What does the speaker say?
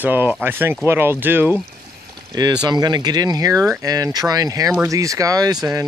So I think what I'll do is I'm going to get in here and try and hammer these guys and